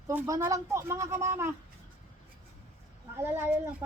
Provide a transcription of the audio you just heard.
Tumba na lang po mga kamama. Maalalayan lang.